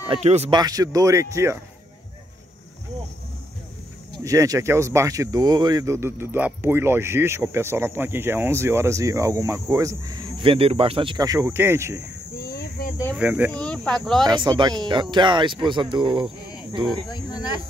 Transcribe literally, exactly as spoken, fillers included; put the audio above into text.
Aqui os bastidores aqui, ó. Gente, aqui é os bastidores do, do, do apoio logístico. O pessoal, nós estamos aqui já é onze horas e alguma coisa. Venderam bastante cachorro quente? Sim, vendemos Vende... sim, pra glória de Essa daqui, Deus. Aqui é a esposa do... do...